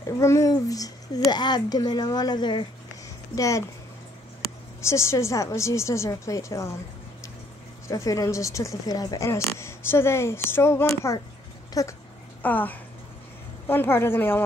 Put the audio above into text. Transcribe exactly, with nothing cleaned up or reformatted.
Removed the abdomen of one of their dead sisters that was used as their plate to um, store food and just took the food out of it. Anyways, so they stole one part, took uh, one part of the meal.